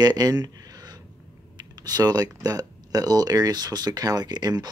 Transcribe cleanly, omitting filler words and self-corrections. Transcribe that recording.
Get in. So like that little area is supposed to kind of like